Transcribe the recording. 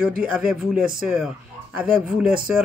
Aujourd'hui avec vous les sœurs, avec vous les sœurs.